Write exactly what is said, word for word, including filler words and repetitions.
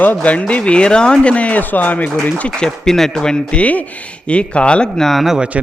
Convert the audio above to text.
గండి వీరాంజనేయ స్వామి గురించి చెప్పినటువంటి ఈ కాలజ్ఞాన వచనం.